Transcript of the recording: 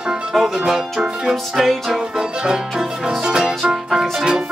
Oh, the Butterfield stage, oh, the Butterfield stage. I can still